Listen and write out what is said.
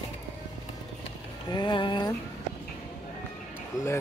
And let.